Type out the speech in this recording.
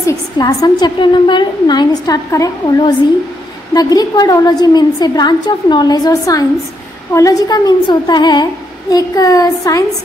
6 class. हम chapter number 9 start करें, ology. The Greek word ology means a branch of knowledge और science. Ology का means होता है एक साइंस।